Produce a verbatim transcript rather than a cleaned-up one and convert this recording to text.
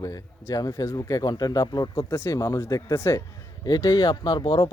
যে আমি ফেসবুকে কন্টেন্ট আপলোড করতেছি, মানুষ দেখতেছে, এটাই আপনার বড়।